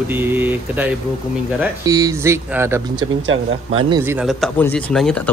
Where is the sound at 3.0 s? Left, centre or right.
Right.